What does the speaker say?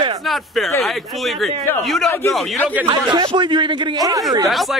It's not fair. I fully agree. You don't know. You don't get to I can't believe you're even getting angry. That's like.